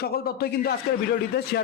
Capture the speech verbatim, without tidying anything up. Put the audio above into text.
সকল তথ্যই কিন্তু আজকের ভিডিওটিতে শেয়ার।